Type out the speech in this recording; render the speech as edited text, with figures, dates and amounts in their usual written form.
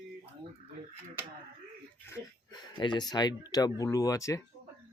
এই যে সাইডটা ব্লু আছে।